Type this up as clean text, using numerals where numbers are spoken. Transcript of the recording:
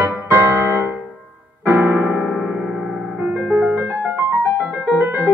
(no speech)